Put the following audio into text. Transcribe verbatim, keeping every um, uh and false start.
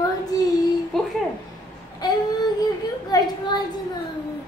De Por quê? É porque eu gosto de falar de novo.